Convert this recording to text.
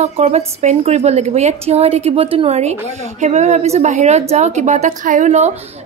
ক'ৰবাত স্পেণ্ড কৰিব লাগিব, ইয়াত থিয় হৈ থাকিবতো নোৱাৰি। সেইবাবে ভাবিছোঁ বাহিৰত যাওঁ, কিবা এটা খায়ো লওঁ।